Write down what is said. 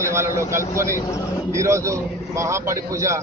వాళ్ళలో కలుపుకొని ఈరోజు మహాపడి పూజ.